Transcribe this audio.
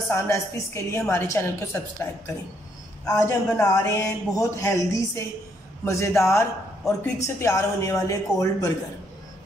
आसान रेसिपीज़ के लिए हमारे चैनल को सब्सक्राइब करें। आज हम बना रहे हैं बहुत हेल्दी से, मज़ेदार और क्विक से तैयार होने वाले कोल्ड बर्गर।